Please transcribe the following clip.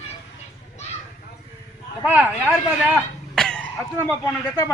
எப்பா யார் பாதா? அத்து நம்ம போன.